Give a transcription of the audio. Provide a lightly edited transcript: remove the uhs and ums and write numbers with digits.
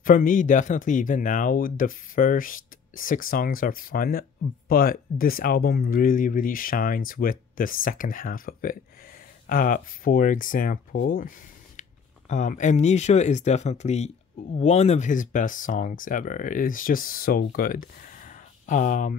For me, definitely even now, the first six songs are fun, but this album really, really shines with the second half of it. For example, Amnesia is definitely one of his best songs ever. It's just so good.